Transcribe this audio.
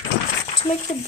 To make the